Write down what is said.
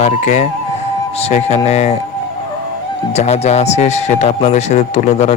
পার্কে। সেখানে যা যা আছে সেটা আপনাদের সাথে তুলে ধরার।